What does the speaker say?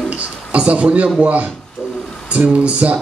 Asafo nyɛ mmoa, tene wo nsa.